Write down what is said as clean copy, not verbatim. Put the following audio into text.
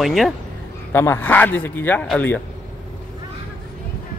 Manhã. Tá amarrado esse aqui já, ali, ó.